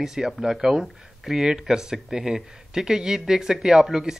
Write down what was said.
से अपना account create कर सकते हैं। ठीक है, ये देख सकते हैं आप लोग। इस।